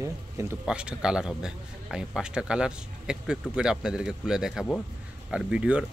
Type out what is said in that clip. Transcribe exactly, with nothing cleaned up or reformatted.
কিন্তু পাঁচটা কালার হবে। আমি পাঁচটা কালার একটু একটু করে আপনাদেরকে খুলে দেখাবো, আর ভিডিওর।